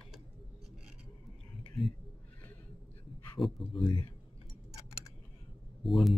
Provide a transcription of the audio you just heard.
Okay, so probably one